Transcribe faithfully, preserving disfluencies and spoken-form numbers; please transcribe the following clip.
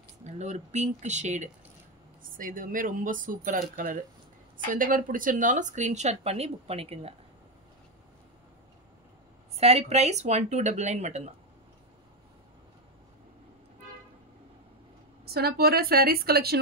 நல்ல ஒரு pink shade. So இதுவுமே ரொம்ப சூப்பராக இருக்கு கலரு. ஸோ இந்த கலர் பிடிச்சிருந்தாலும் ஸ்க்ரீன்ஷாட் பண்ணி புக் பண்ணிக்கோங்க. Saree price one two double nine மட்டும்தான். ஸோ நான் போடுற சாரீஸ் கலெக்ஷன்.